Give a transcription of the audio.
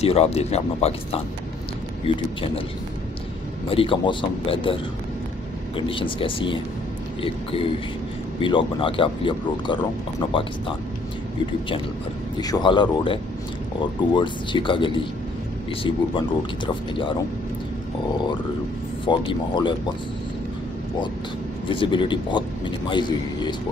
और आप देख रहे हैं अपना पाकिस्तान यूट्यूब चैनल। मरी का मौसम, वेदर कंडीशंस कैसी हैं, एक वीलॉग बना के आपके लिए अपलोड कर रहा हूँ अपना पाकिस्तान यूट्यूब चैनल पर। ये शोहाला रोड है और टूवर्ड्स चीका गली इसी बुरबन रोड की तरफ मैं जा रहा हूँ और फॉगी माहौल है, बहुत बहुत विजिबिलिटी बहुत मिनिमाइज हुई है इस।